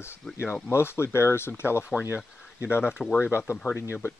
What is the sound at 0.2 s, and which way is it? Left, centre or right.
Speech, centre.